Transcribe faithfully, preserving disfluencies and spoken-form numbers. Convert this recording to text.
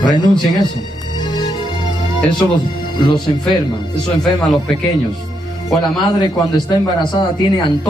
Renuncien a eso. Eso los, los enferma, eso enferma a los pequeños. O la madre cuando está embarazada tiene antojos.